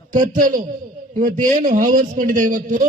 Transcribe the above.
ಕತ್ತಲು ಇವತ್ತೇನು ಆವರಿಸ್ಕೊಂಡಿದೆ ಇವತ್ತು.